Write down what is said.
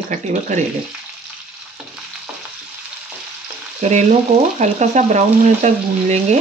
कटे हुए करेले। करेलों को हल्का सा ब्राउन होने तक भून लेंगे।